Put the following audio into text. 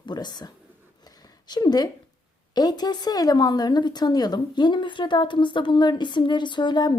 Burası. Şimdi ETS elemanlarını bir tanıyalım. Yeni müfredatımızda bunların isimleri söylenmiyor.